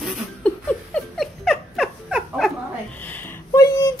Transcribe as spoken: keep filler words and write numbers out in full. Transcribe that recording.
Oh my. What are you